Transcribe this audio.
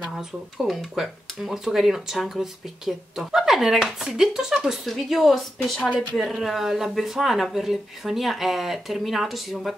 Naso. Comunque molto carino, c'è anche lo specchietto. Va bene ragazzi, detto ciò, questo video speciale per la Befana, per l'Epifania è terminato. Ci siamo fatti